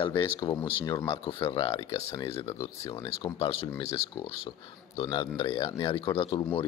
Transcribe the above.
Al vescovo Monsignor Marco Ferrari, cassanese d'adozione, scomparso il mese scorso. Don Andrea ne ha ricordato l'umorismo.